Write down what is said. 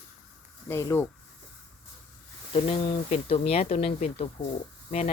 ได้ลูก ตัวหนึ่งเป็นตัวเมียตัวหนึ่งเป็นตัวผู้แม่